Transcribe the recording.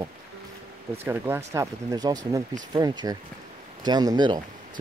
But it's got a glass top, but then there's also another piece of furniture down the middle.